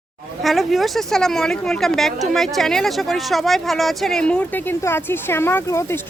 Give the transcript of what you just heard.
Hello viewers, আসসালামু আলাইকুম, welcome back to my channel. আশা করি সবাই ভালো আছেন। এই মুহূর্তে কিন্তু আছি শ্যামা ক্লথ।